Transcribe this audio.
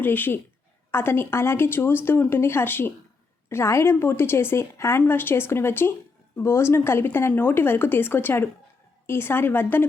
రిషి. అతన్ని అలాగే చూస్తూ ఉంటుంది హర్షి. రాయడం పూర్తి చేసి హ్యాండ్ వాష్ చేసుకుని వచ్చి భోజనం కలిపి తన నోటి వరకు తీసుకొచ్చాడు. ఈసారి వద్దను.